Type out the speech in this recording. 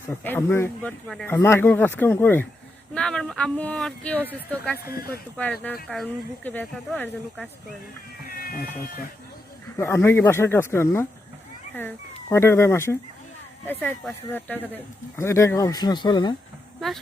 আপনি বর্তমানে। আর মা কোনো কাজ কাম করে? না, আমার আম্মু আর কি অসুস্থ, কাজ কাম করতে পারে না, কারণ বুকে ব্যথা তো, এর জন্য কাজ করে না। আচ্ছা আচ্ছা, তো আপনি কি বাসায় কাজ করেন না? হ্যাঁ। কয় টাকা দেয় মাসে? এই 4-5 হাজার টাকা দেয়। আচ্ছা, এটা কি অপশন চলে না? না।